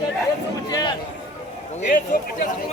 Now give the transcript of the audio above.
650، 650۔